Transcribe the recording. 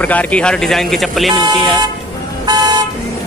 प्रकार की हर डिज़ाइन की चप्पलें मिलती हैं।